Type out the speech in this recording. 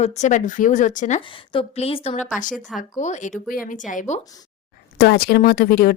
হচ্ছে, but views হচ্ছে না। তো প্লিজ তোমরা পাশে থাকো, এটুকুই আমি চাইবো। তো আজকের মতো ভিডিও।